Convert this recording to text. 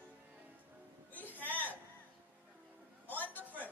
We have on the premise.